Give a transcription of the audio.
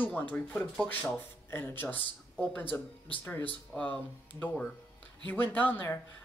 Ones where you put a bookshelf and it just opens a mysterious door. He went down there.